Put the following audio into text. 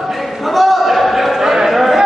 Come on!